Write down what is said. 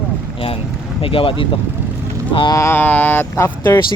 Ayan, may gawa dito. At after